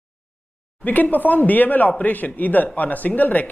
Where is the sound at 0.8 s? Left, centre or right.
Left.